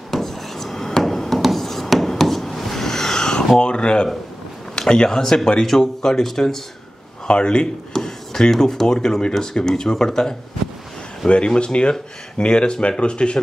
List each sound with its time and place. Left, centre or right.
0.1 s a sound: centre
3.5 s speech: left
5.2 s speech: centre
7.2 s speech: left
7.9 s speech: centre
11.2 s speech: left